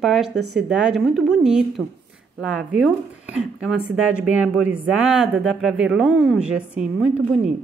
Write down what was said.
Parte da cidade, muito bonito lá, viu? É uma cidade bem arborizada, dá para ver longe, assim, muito bonito.